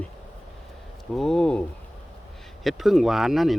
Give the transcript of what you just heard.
โอ้ เห็ดผึ้งหวานนะนี่